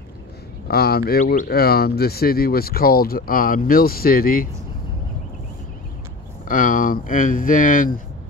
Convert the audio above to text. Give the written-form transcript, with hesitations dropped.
The city was called Mill City. And then